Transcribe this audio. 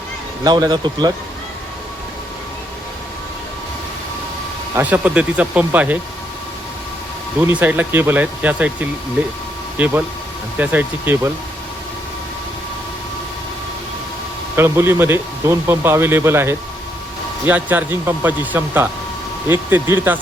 लावला जातो प्लग. अशा पद्धतीचा पंप आहे. दोन्ही साईडला केबल आहेत, ह्या साईडची केबल आणि त्या साईडची केबल. कळंबोलीमध्ये दोन पंप अवेलेबल आहेत. या चार्जिंग पंपाची क्षमता 1 ते 1.5 तास.